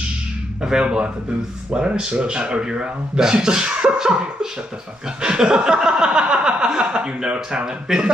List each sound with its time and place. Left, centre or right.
0.6 s speech: centre